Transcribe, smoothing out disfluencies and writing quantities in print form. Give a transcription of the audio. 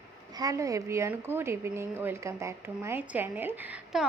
Hello everyone, good evening, welcome back to my channel. তো।